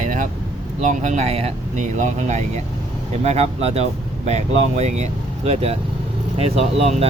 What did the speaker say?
นะครับร่องข้างในฮะนี่ร่องข้างในอย่างเงี้ยเห็นไหมครับ เราจะแบกร่องไว้อย่างเงี้ยเพื่อจะ ให้เซาะร่องได้